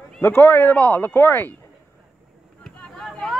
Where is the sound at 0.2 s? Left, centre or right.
Left.